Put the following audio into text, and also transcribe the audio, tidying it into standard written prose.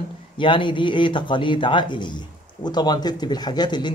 يعني دي إيه؟ تقاليد عائلية. وطبعا تكتب الحاجات اللي.